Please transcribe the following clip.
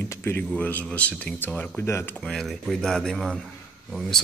Muito perigoso, você tem que tomar cuidado com ele. Cuidado, hein, mano. Vou me